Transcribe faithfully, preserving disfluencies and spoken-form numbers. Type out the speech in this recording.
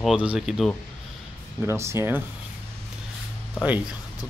Rodas aqui do Grand Siena. Tá aí, tudo.